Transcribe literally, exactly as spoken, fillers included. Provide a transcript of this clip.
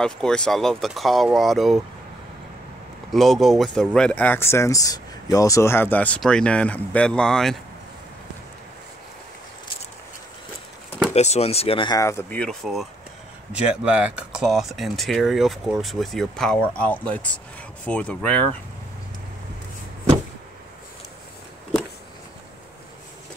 Of course, I love the Colorado logo with the red accents. You also have that spray tan bed line. This one's gonna have the beautiful jet black cloth interior, of course, with your power outlets for the rear.